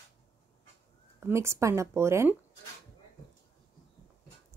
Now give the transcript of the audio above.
Mix பண்ண போகிறேன்.